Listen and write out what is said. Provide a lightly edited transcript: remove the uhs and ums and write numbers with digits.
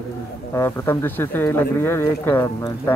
प्रथम दृष्टि से ये लग रही है एक।